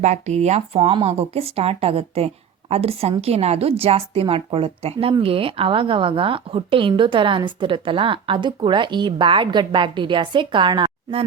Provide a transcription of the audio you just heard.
Bacteria form ಆಗೋಕ್ಕೆ start ಆಗುತ್ತೆ. ಅದ್ರ ಸಂಖ್ಯೆನ ಅದು ಜಾಸ್ತಿ ಮಾಡ್ಕೊಳ್ಳುತ್ತೆ. ನಮಗೆ ಅವಾಗವಾಗ ಹೊಟ್ಟೆ ಹಿಂಡೋ ಥರ ಅನಿಸ್ತಿರುತ್ತಲ್ಲ, ಅದು ಕೂಡ ಈ ಬ್ಯಾಡ್ ಗಟ್ ಬ್ಯಾಕ್ಟೀರಿಯಾಸೇ ಕಾರಣ. ನಾನು.